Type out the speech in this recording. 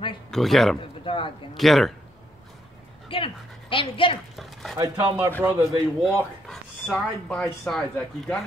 Go get him. Of a dog, you know? Get her. Get him. Andrew, get him. I tell my brother they walk side by side. Like you got.